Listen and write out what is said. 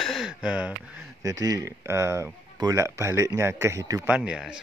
Nah, jadi bolak-baliknya kehidupan ya.